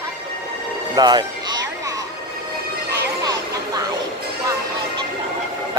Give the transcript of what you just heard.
Rồi. Áo là 170, quần là 150.